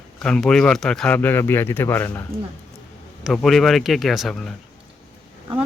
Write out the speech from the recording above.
কারণ পরিবার তার খারাপ জায়গায় বিয়ে দিতে পারে না। না। তো পরিবারে কে কে আছে আপনার? আমার।